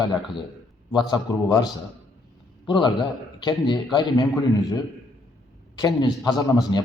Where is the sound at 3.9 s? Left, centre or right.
Centre.